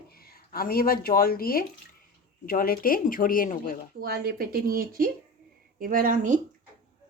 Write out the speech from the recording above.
আমি এবার জল দিয়ে জলেতে ঝরিয়ে নেবো। এবার তোয়ালে পেতে নিয়েছি। এবার আমি